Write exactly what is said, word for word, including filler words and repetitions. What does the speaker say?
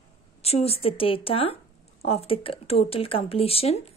Choose the data of the total completion.